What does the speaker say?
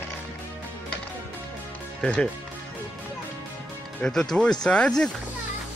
Это твой садик?